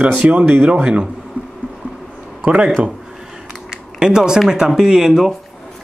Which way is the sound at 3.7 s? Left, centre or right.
Centre.